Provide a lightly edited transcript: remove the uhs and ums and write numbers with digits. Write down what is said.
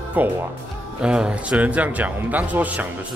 够啊。只能这样讲。我们当初想的是。